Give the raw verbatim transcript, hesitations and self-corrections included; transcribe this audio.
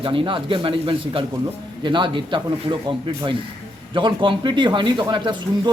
জানি না। আজকে ম্যানেজমেন্ট স্বীকার করলো যে না, গেটটা এখনো পুরো কমপ্লিট হয়নি। যখন কমপ্লিটই হয়নি, তখন একটা সুন্দর।